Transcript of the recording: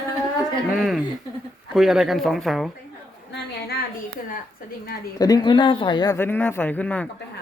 คุยอะไรกันสองสาว นั่นไงหน้าดีขึ้นแล้วสดิ้งหน้าดี สดิ้งเอ้ยหน้าใสอะสดิ้งหน้าใสขึ้นมาก ก็ไปหา